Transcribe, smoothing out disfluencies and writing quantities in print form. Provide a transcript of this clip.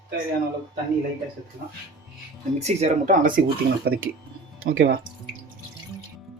தேவையான அளவுக்கு தண்ணி லைட்டாக சேர்த்துக்கலாம். இந்த மிக்ஸி ஜாரை மட்டும் அலசி ஊற்றிக்கலாம் இப்போதைக்கு. ஓகேவா?